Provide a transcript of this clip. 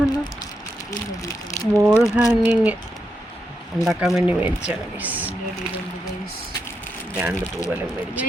Wall ഹാങ്ങിങ് ഉണ്ടാക്കാൻ വേണ്ടി മേടിച്ചാണ് ഗൈസ്. രണ്ട് തൂവലും മേടിച്ചു.